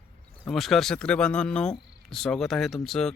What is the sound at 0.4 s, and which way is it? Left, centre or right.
Speech, centre.